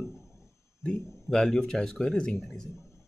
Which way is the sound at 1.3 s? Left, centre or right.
Centre.